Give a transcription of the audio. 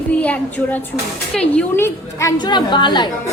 এক জোড়া চুড়ি, একটা ইউনিক এক জোড়া বালাই।